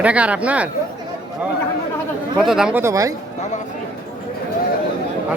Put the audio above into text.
এটা কার আপনার? কত দাম, কত ভাই?